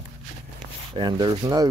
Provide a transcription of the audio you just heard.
And there's no